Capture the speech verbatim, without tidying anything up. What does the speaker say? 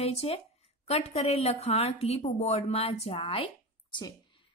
છે. કટ કરેલ લખાણ ક્લિપબોર્ડમાં જાય છે.